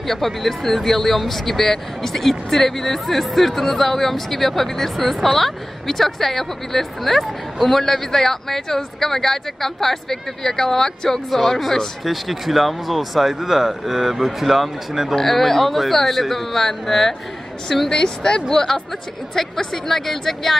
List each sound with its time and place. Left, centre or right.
0.4 s speech: centre
12.0 s speech: centre
15.1 s speech: centre; by 18.4 s left
18.5 s speech: centre